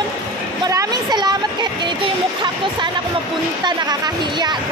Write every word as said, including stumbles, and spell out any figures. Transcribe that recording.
Maraming salamat kahit ganito yung mukha ko. Saan ako mapunta, nakakahiya.